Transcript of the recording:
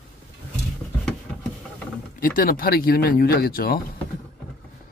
이때는 팔이 길면 유리하겠죠.